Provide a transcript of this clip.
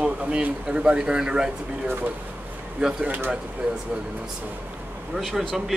I mean, everybody earned the right to be there, but you have to earn the right to play as well, you know. So you're showing some.